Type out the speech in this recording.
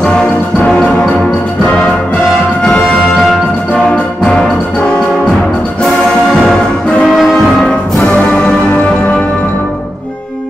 (no speech)